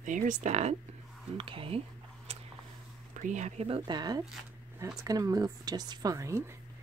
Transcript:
There's that. Okay. Pretty happy about that. That's going to move just fine.